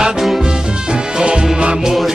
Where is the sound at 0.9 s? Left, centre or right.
Right.